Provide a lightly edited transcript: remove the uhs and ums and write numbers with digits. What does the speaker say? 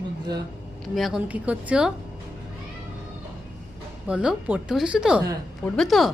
তুমি এখন কি করছো বলো? পড়তে বসেছো তো? হ্যাঁ। পড়বে তো?